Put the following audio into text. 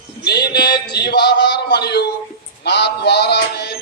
నేనే జీవాహారమనియు నా ద్వారానే.